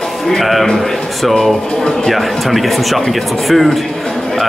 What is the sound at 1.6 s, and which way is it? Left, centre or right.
Speech, centre.